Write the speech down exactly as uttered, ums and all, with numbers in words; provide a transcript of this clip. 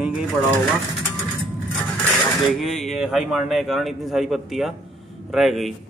कहीं कहीं पड़ा होगा। आप देखिए ये हाई मारने के कारण इतनी सारी पत्तियां रह गई।